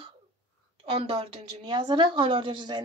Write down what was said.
14-cünü yazırıq. 14-cüdə.